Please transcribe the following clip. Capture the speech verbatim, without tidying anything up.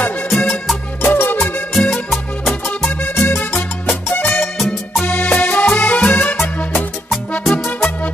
(no speech)